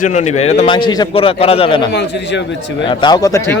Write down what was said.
জন্য নিবে, এটা তো মাংস হিসাব করা যাবে না। মাংসের হিসাবে বেচছি ভাই। তাও কথা ঠিক।